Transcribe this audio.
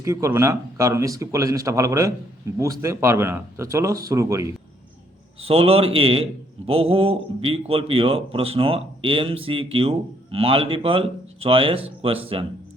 Skip করবে না, কারণ স্কিপ করলে জিনিসটা ভালো করে বুঝতে পারবে না। তো চলো শুরু করি। 16-র এ বহু বিকল্পীয় প্রশ্ন, MCQ, multiple choice question.